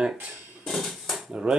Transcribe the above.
The right.